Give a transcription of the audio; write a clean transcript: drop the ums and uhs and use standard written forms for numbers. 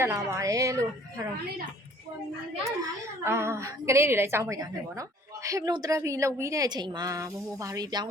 တက်လာပါတယ်လို့အဲ့တော့ကလေးတွေလည်းကြောင်းပိတ်တာမျိုးပေါ့နော်။ Hypnotherapy လုပ်ပြီးတဲ့အချိန်မှာမမိုဘာတွေပြောင်း